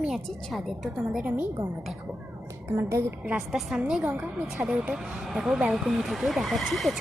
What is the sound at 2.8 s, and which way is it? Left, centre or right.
Speech, right.